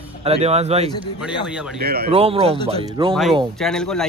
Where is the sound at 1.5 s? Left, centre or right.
Centre.